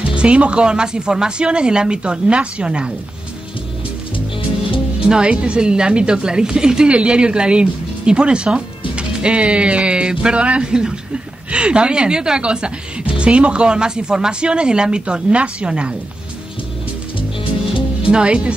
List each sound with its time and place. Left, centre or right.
0.0 s a woman's voice: right
5.0 s a woman's voice: right
18.2 s a woman's voice: right